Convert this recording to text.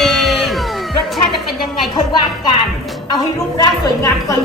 ง รสชาติจะเป็นยังไงค่อยว่ากัน เอาให้รูปร่างสวยงามก่อน.